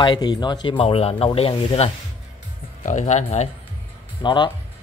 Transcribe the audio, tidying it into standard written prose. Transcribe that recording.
Thì nó sẽ màu là nâu đen như thế này. Các bạn thấy này, nó đó.